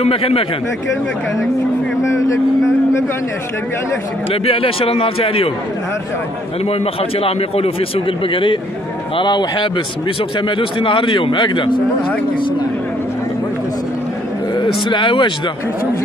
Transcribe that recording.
ما كان ما كان. ما كان ما كان، ما بعناش، لا بيع لا شراء. لا بيع لا شراء النهار تاع اليوم. النهار تاع اليوم. المهم اخوتي راهم يقولوا في سوق البقري راهو حابس بسوق تمالوس لنهار اليوم هكذا. السلعة واجدة.